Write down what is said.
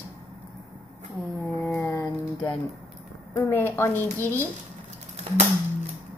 And an ume onigiri.